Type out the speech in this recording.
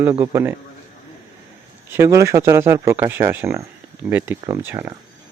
গোপনে। সেগুলো সচরাচর প্রকাশ্যে আসে না, ব্যতিক্রম ছাড়া।